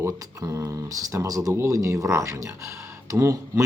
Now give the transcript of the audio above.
От система задоволення і враження. Тому ми.